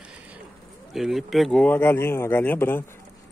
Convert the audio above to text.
Ele pegou a galinha branca.